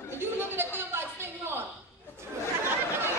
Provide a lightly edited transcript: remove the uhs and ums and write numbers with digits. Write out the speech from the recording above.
And you looking at them like sing harder.